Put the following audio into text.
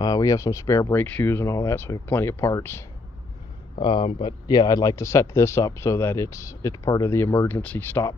We have some spare brake shoes and all that, so we have plenty of parts. But yeah, I'd like to set this up so that it's part of the emergency stop.